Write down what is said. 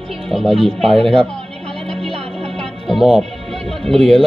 มาหยิบไปนะครับ มอบ เหรียญ